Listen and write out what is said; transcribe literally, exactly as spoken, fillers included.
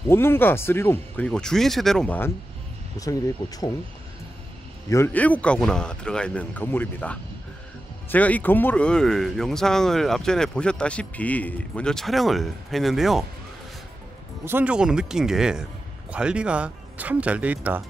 원룸과 쓰리룸 그리고 주인 세대로만 구성이 되어 있고 총 열일곱 가구나 들어가 있는 건물입니다. 제가 이 건물을 영상을 앞전에 보셨다시피 먼저 촬영을 했는데요. 우선적으로 느낀 게 관리가 참 잘 돼 있다.